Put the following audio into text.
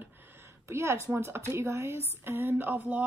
But yeah, I just wanted to update you guys, and I'll vlog.